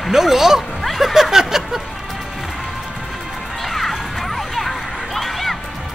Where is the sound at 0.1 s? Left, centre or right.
Centre.